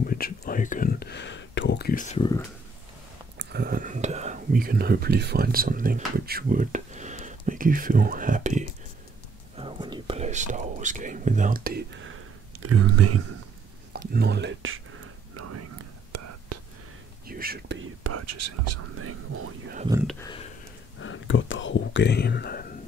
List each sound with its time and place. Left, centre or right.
0.0 s speech: left
3.3 s speech: right
9.6 s whispering: centre; by 13.2 s right
13.9 s speech: right
15.3 s whispering: right
17.3 s speech: right
18.0 s speech: right
19.9 s speech: centre
20.2 s a sound: centre
21.0 s speech: left